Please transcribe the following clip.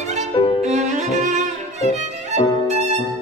(no speech)